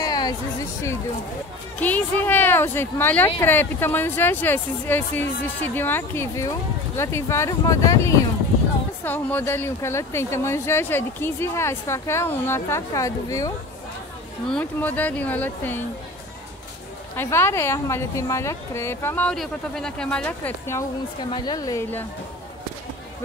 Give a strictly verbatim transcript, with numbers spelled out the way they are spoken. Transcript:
Reais os vestidos. quinze reais, gente. Malha crepe, tamanho G G, esses, esses vestidinhos aqui, viu? Ela tem vários modelinhos. Olha só o modelinho que ela tem, tamanho G G, de quinze reais qualquer um, no atacado, viu? Muito modelinho ela tem. Aí varia as malhas, tem malha crepe. A maioria que eu tô vendo aqui é malha crepe, tem alguns que é malha leila.